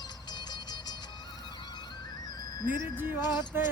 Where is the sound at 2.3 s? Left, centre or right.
Left.